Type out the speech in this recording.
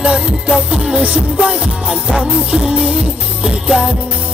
นั้นก็กุมมือฉันไว้ผ่านพ้นคืนนี้ด้วยกัน